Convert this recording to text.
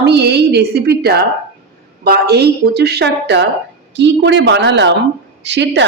আমি এই রেসিপিটা বা এই কচুর শাকটা কি করে বানালাম সেটা।